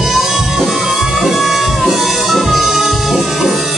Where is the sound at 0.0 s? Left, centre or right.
Centre.